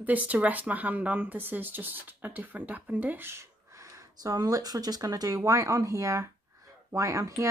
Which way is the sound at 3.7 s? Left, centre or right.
Right.